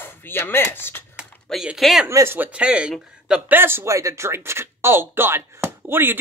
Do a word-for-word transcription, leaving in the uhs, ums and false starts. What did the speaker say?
You missed. But you can't miss with Tang. The best way to drink... Oh, God. What are you doing?